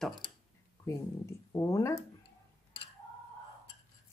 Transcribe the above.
Quindi una,